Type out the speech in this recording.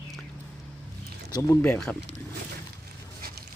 สมบูรณ์แบบครับ